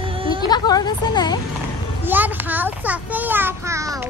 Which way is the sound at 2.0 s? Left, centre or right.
Centre.